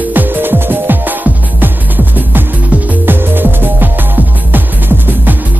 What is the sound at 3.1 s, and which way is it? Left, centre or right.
Music, right.